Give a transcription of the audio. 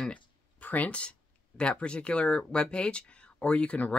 Print that particular web page, or you can write.